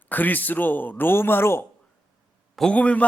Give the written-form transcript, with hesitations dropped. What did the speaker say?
그리스로, 로마로 복음의.